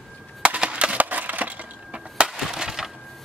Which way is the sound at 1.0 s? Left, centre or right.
Right.